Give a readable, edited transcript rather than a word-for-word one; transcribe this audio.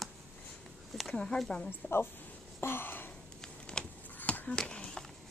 It's kind of hard by myself. Okay.